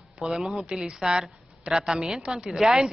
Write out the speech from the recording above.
Podemos utilizar tratamiento antidepresivo.